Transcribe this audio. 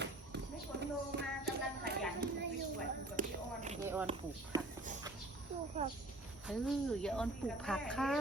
ไม่ขนลงมากำลังขยันไปสวนกับพี่ออน ยายออนปลูกผัก เออยายออนปลูกผักค่ะ